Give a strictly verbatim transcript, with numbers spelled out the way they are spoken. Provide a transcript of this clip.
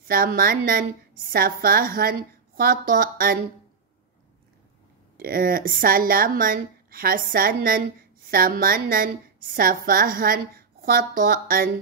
Thamanan, safahan, khata'an. Uh, salaman, hasanan, thamanan, safahan, khata'an.